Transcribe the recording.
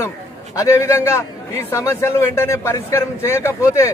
అదేవిధంగా ఈ సమస్యలు వెంటనే పరిష్కారం చేయకపోతే.